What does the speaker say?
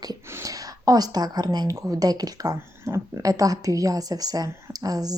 Ось так гарненько в декілька етапів я це все.